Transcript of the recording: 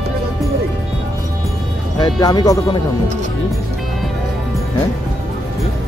হ্যাঁ, আমি কতক্ষণে খাবো? হ্যাঁ।